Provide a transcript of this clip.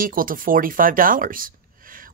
Equal to $45.